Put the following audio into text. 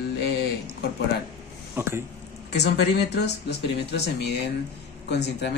Corporal. Ok. ¿Qué son perímetros? Los perímetros se miden con cinta.